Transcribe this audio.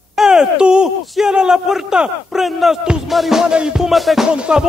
Tú, cierra la puerta, prendas tus marihuana y fúmate con sabor.